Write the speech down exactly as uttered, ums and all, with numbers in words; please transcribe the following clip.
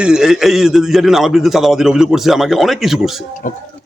এই- এই যেদিন আমার বিরুদ্ধে চাঁদাবাজির অভিযোগ করছে, আমাকে অনেক কিছু করছে।